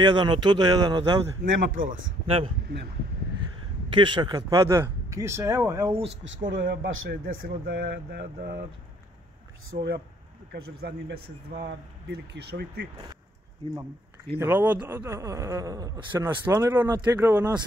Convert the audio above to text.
Jedan od tuda, jedan odavde. Nema prolaza. Nema. Nema. Kiša kad pada. Kiša, evo usko, skoro je baš je desilo da su ove, kažem, zadnji mesec, dva bili kišoviti. Imam. Jel ovo se naslonilo na Tigrovo naselje?